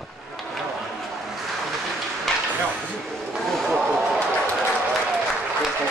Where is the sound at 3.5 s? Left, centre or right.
Centre.